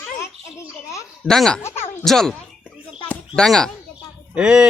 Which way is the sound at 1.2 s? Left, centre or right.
Centre.